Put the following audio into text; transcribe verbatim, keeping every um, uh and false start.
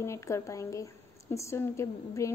कर पाएंगे, इससे उनके ब्रेन।